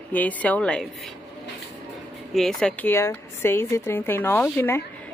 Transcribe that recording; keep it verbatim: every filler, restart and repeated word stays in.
E esse é o leve. E esse aqui é seis e trinta e nove, né?